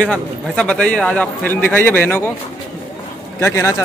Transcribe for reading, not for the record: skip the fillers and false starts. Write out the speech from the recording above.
भाई साहब बताइए, आज आप फिल्म दिखाइए बहनों को, क्या कहना चाहते?